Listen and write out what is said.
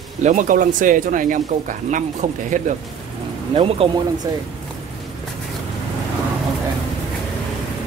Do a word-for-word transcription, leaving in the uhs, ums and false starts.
Nếu mà câu lăng xê chỗ này anh em câu cả năm không thể hết được. Nếu mà câu mỗi lăng xê. Ok.